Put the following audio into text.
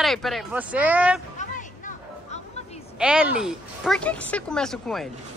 Peraí, peraí, você... Calma aí, não, há um aviso. L. Por que que você começa com L?